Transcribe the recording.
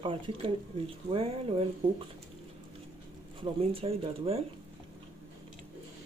Our chicken is well cooked from inside as well.